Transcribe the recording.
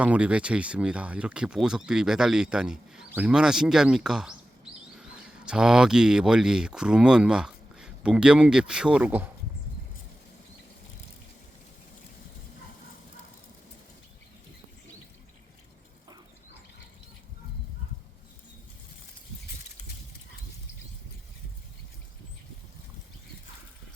방울이 맺혀 있습니다. 이렇게 보석들이 매달려 있다니 얼마나 신기합니까? 저기 멀리 구름은 막 뭉게뭉게 피어오르고.